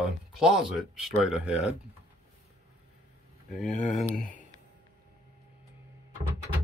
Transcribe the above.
Closet straight ahead. And